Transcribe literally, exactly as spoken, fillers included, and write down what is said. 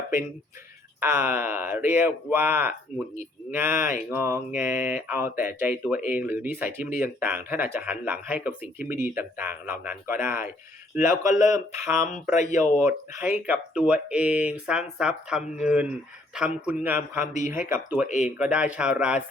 เป็น อ่าเรียกว่าหงุดหงิดง่าย งอแง เอาแต่ใจตัวเองหรือนิสัยที่ไม่ดีต่างๆท่านอาจจะหันหลังให้กับสิ่งที่ไม่ดีต่างๆ เหล่านั้นก็ได้ แล้วก็เริ่มทำประโยชน์ให้กับตัวเอง สร้างทรัพย์ทำเงินทำคุณงามความดีให้กับตัวเองก็ได้ชาวรา